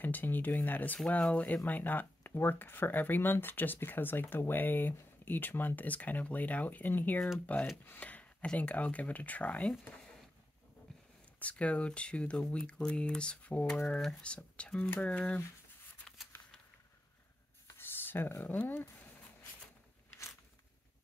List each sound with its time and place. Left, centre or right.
0.0 s speech: left
0.9 s speech: left
11.3 s speech: left
16.3 s a sound: left
17.7 s a sound: left
18.4 s speech: left